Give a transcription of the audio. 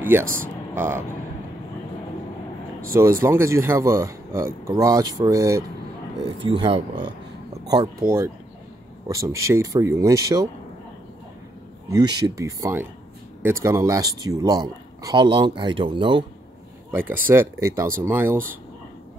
Yes. So as long as you have a garage for it, if you have a carport or some shade for your windshield, you should be fine. It's gonna last you long. How long, I don't know. Like I said, 8,000 miles.